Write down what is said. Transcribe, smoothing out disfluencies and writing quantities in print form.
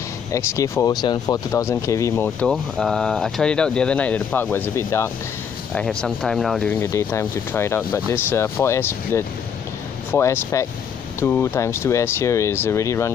XK4074 2000 kV motor. I tried it out the other night at the park, but it's a bit dark. I have some time now during the daytime to try it out, but this 4S, the 4S pack 2x2S here is already run.